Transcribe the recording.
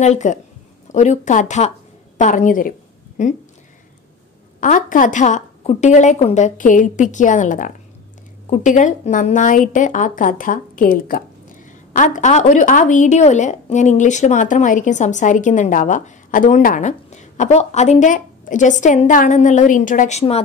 നിങ്ങൾക്ക് ഒരു കഥ പറഞ്ഞു തരും. ആ കഥ കുട്ടികളെ കൊണ്ട് കേൾപ്പിക്കുക എന്നുള്ളതാണ്. കുട്ടികൾ നന്നായിട്ട് ആ കഥ കേൾക്കുക. ആ വീഡിയോയിൽ ഞാൻ ഇംഗ്ലീഷിൽ മാത്രമായിരിക്കും സംസാരിക്കുന്നുണ്ടാവുക, അതുകൊണ്ടാണ്. അപ്പോൾ അതിന്റെ ജസ്റ്റ് എന്താണെന്നുള്ള ഒരു ഇൻട്രൊഡക്ഷൻ.